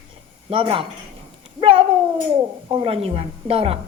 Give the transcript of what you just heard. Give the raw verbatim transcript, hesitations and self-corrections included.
Dobra. Brawo! Obroniłem. Dobra.